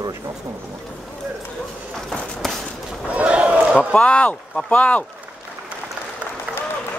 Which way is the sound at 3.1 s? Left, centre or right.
Right.